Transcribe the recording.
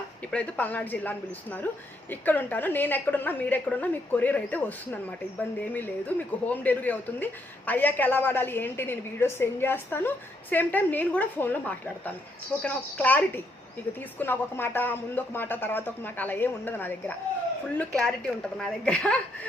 ఇప్పుడైతే పల్నాడు జిల్లా అని పిలుస్తున్నారు. ఇక్కడ ఉంటాను. నేను ఎక్కడున్నా మీరు ఎక్కడున్నా మీకు కొరియర్ అయితే వస్తుందన్నమాట. ఇబ్బంది ఏమీ లేదు, మీకు హోమ్ డెలివరీ అవుతుంది. అయ్యాక ఎలా వాడాలి ఏంటి నేను వీడియోస్ సెండ్ చేస్తాను. సేమ్ టైం నేను కూడా ఫోన్లో మాట్లాడతాను. ఓకేనా? క్లారిటీ మీకు తీసుకున్న ఒక మాట, ముందు ఒక మాట, తర్వాత ఒక మాట అలా ఏం ఉండదు నా దగ్గర. ఫుల్ క్లారిటీ ఉంటుంది నా దగ్గర.